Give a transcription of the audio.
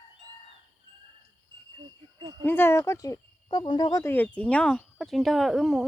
Me ntxawg, koj puas nrog koj tus yawm txiv nyob? Koj tsis nrog wb mus.